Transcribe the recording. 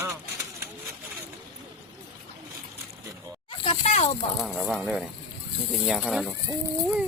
กระเป๋าบอก ระวังระวังเด้อนี่ นี่เป็นยางขนาดนั้นโอ้ย